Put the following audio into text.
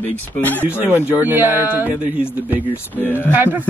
Big spoon. Usually when Jordan and I are together, he's the bigger spoon. Yeah. I prefer.